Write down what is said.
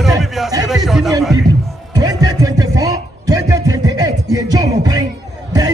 NDC ne NPP 2024 2028 yɛgya ɔmo kwan.